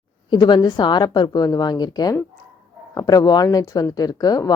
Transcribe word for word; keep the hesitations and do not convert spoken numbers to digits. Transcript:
இது வந்து சாரப்பருப்பு வந்து வாங்கியிருக்கேன். அப்புறம் வால்நட்ஸ் வந்துட்டு இருக்குது.